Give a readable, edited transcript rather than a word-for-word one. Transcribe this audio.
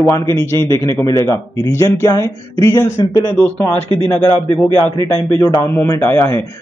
1 के नीचे ही देखने को मिलेगा। रीजन क्या है? रीजन सिंपल है दोस्तों, आज के दिन अगर आप देखोगे आखिरी टाइम पे जो डाउन मोमेंट आया है।